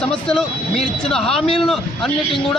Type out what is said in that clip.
సమస్యలు, మీరు ఇచ్చిన హామీలను అన్నిటిని కూడా.